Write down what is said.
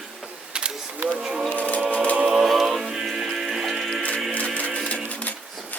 Освячую.